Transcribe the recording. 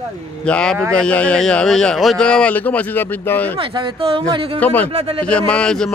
Ya, puta, ya, ve, ya. Oye, te vale, ¿cómo así se ha pintado? Este man sabe todo, Mario, que me manda plata al extranjero.